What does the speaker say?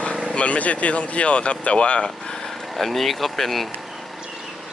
มันไม่ใช่ที่ท่องเที่ยวครับ แต่ว่า อันนี้ก็เป็น